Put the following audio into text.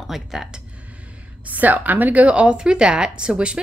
Like that. So I'm going to go all through that. So wish me